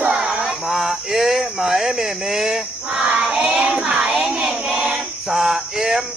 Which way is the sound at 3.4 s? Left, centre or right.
Right.